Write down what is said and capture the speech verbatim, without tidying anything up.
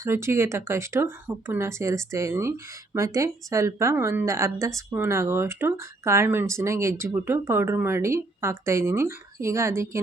ರುಚಿಗೆ ತಕ್ಕಷ್ಟು ಉಪ್ಪನ್ನು ಸೇರಿಸ್ತಾಯಿದ್ದೀನಿ. ಮತ್ತು ಸ್ವಲ್ಪ ಒಂದು ಅರ್ಧ ಸ್ಪೂನ್ ಆಗುವಷ್ಟು ಕಾಳು ಮೆಣಸನ್ನ ಗೆಜ್ಜಿಬಿಟ್ಟು ಪೌಡ್ರ್ ಮಾಡಿ ಹಾಕ್ತಾಯಿದ್ದೀನಿ. ಈಗ ಅದಕ್ಕೆ.